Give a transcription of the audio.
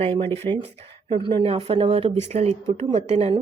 Try ಮಾಡಿ friends. ನೋಡಿ, ನಾನು ಹಾಫ್ ಆನ್ ಅವರು ಬಿಸಿಲಲ್ಲಿ ಇಟ್ಬಿಟ್ಟು ಮತ್ತೆ ನಾನು.